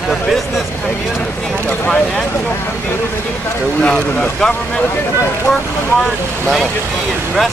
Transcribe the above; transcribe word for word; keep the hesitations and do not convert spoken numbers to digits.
The business community, the financial community, the, the government work hard to make the investment.